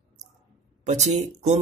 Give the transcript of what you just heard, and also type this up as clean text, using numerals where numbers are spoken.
પછી કુંભ.